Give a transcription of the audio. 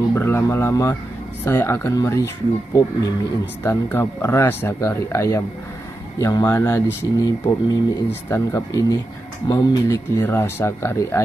Berlama-lama, saya akan mereview Pop Mie Instant Cup rasa kari ayam, yang mana di sini Pop Mie Instant Cup ini memiliki rasa kari.